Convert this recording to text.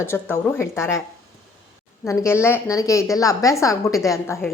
ರಜತ್ ಅವರು ಹೇಳ್ತಾರೆ. ನನಗೆ ಇದೆಲ್ಲ ಅಭ್ಯಾಸ ಆಗ್ಬಿಟ್ಟಿದೆ ಅಂತ ಹೇಳಿ.